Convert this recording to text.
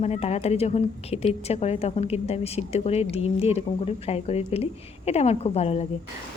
মানে তাড়াতাড়ি যখন খেতে ইচ্ছা করে তখন কিন্তু আমি সিদ্ধ করে ডিম দিয়ে এরকম করে ফ্রাই করে ফেলি, এটা আমার খুব ভালো লাগে।